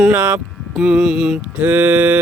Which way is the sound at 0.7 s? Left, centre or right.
Centre.